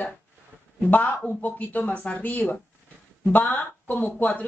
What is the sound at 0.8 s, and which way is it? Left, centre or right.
Speech, left.